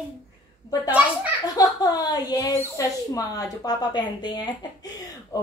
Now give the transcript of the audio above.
बताओ। ये चश्मा जो पापा पहनते हैं।